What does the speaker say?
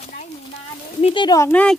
มีแต่ดอกน่า